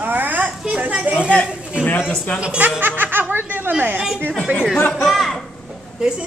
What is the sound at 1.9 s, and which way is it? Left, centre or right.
Speech, left.